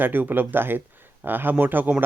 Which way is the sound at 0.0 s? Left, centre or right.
Right.